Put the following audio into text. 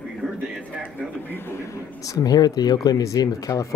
We heard they attacked other people. So I'm here at the Oakland Museum of California.